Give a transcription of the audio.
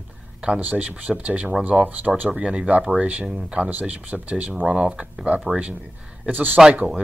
Condensation, precipitation, runs off, starts over again, evaporation, condensation, precipitation, runoff, evaporation. It's a cycle.